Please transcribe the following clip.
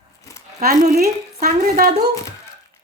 कानुली, सांग रे दादू.